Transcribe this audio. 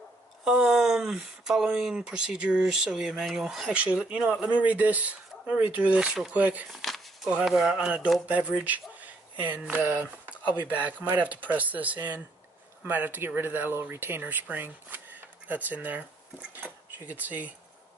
Following procedures, OEM manual. Actually, you know what? Let me read this. Let me read through this real quick. Go have an adult beverage, and I'll be back. I might have to press this in. I might have to get rid of that little retainer spring that's in there, as you can see.